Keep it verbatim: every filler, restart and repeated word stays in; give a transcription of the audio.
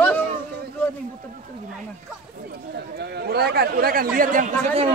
Dua nih puter-puter gimana? Uraikan, uraikan, lihat yang kusutnya.